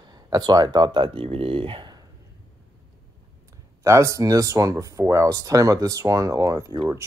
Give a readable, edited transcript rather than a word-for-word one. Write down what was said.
That's why I got that DVD. I've seen this one before. I was telling about this one along with Euro.